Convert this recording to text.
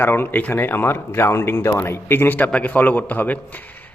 কারণ এখানে আমার গ্রাউন্ডিং দেওয়া নাই। এই জিনিসটা আপনাকে ফলো করতে হবে।